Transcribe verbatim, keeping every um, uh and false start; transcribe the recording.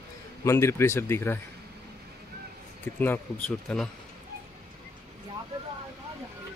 मंदिर परिसर दिख रहा है, कितना खूबसूरत है ना।